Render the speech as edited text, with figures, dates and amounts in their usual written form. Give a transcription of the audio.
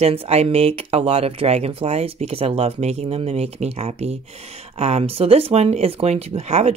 I make a lot of dragonflies because I love making them. They make me happy. So this one is going to have a